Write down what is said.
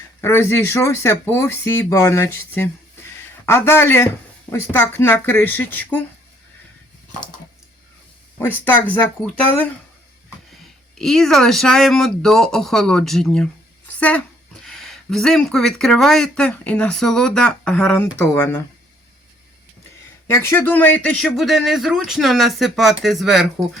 Розійшовся по всій баночці. А далі ось так на кришечку. Ось так закутали. І залишаємо до охолодження. Все. Взимку відкриваєте, і насолода гарантована. Якщо думаєте, що буде незручно насипати зверху,